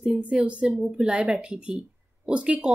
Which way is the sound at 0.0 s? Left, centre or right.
Centre.